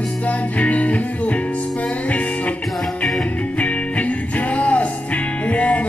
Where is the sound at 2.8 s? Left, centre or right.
Centre.